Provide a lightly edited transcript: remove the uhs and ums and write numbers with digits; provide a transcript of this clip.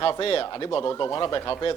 คาเฟ่อันนี้บอกตรงๆว่าถ้าไปคาเฟ่